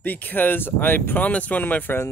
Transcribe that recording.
Because I promised one of my friends